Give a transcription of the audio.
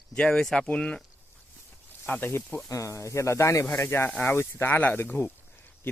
ज्यावेळेस आपण आता हे ह्याला दाणे भरायच्या अवस्थेत आला गहू की.